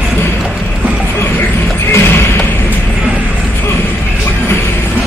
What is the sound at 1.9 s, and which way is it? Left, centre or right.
Music, left.